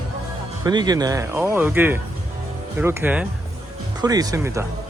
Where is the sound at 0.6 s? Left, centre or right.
Centre.